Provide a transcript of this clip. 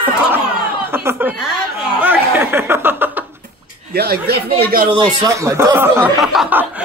Yeah, I definitely got a little something. I definitely.